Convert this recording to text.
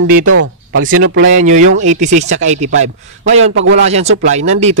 Dito, pag sinuplayan nyo yung 86 tsaka 85. Ngayon, pag wala siyang supply, nandito.